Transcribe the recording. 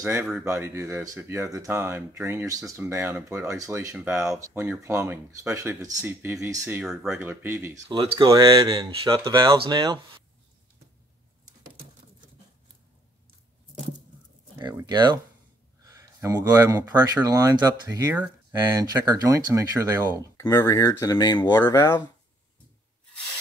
Everybody do this if you have the time. Drain your system down and put isolation valves on your plumbing, especially if it's CPVC or regular PVC. So let's go ahead and shut the valves now. There we go. And we'll go ahead and we'll pressure the lines up to here and check our joints and make sure they hold. Come over here to the main water valve.